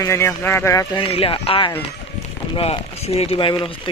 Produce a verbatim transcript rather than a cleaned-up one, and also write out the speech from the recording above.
জানি আপনারা বেড়াতে নিলে আয় না, আমরা সিলেটি ভাই বোন।